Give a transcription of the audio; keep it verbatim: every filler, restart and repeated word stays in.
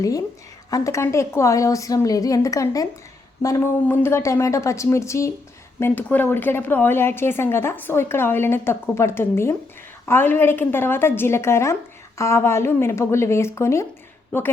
అంతకంటే ఎక్కువ ఆయిల్ అవసరం లేదు, ఎందుకంటే మనము ముందుగా టమాటో, పచ్చిమిర్చి, మెంతికూర ఉడికేటప్పుడు ఆయిల్ యాడ్ చేసాం కదా, సో ఇక్కడ ఆయిల్ అనేది తక్కువ పడుతుంది. ఆయిల్ వేడెక్కిన తర్వాత జీలకర్ర, ఆవాలు, మినపగుళ్ళు వేసుకొని ఒక.